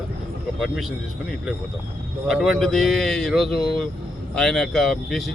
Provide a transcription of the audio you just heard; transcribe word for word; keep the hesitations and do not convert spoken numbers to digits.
ఒక పర్మిషన్ తీసుకుని ఇంట్లోకి పోతాం. అటువంటిది ఈరోజు ఆయన యొక్క బీసీ.